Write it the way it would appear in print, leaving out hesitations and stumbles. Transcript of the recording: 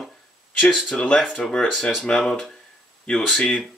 Just to the left of where it says Mamod, you will see